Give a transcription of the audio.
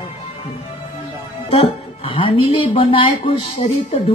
त हामीले बनाएको शरीर त।